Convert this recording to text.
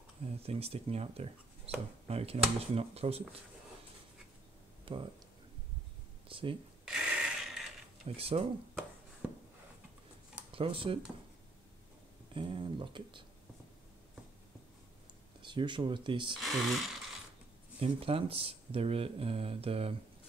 thing sticking out there. So now you can obviously not close it, but see, like so. Close it and lock it. As usual with these little implants, the